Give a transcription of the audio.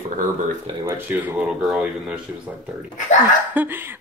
For her birthday, like she was a little girl, even though she was like 30.